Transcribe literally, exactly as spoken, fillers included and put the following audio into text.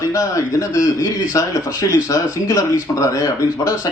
பார்த்தீங்கன்னா இது என்னது, ரீ ரிலீஸா இல்லை ஃபர்ஸ்ட் ரிலீஸா, சிங்கிளாக ரிலீஸ் பண்ணுறாரு அப்படின்னு சொல்லிட்டு.